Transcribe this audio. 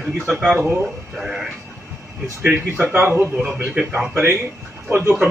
की सरकार हो चाहे स्टेट की सरकार हो, दोनों मिलकर काम करेंगे और जो।